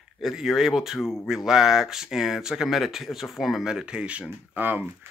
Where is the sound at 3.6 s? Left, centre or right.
Centre.